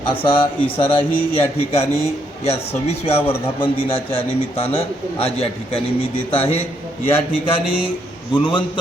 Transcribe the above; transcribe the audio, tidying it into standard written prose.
असा इशाराही या ठिकाणी या 26व्या वर्धापन दिनाच्या निमित्तानं आज या ठिकाणी मी देत आहे. या ठिकाणी गुणवंत.